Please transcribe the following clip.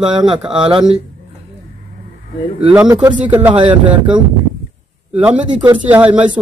Ka aalani lama korsi ka lahayan reerkan lamadii korsi ahay may.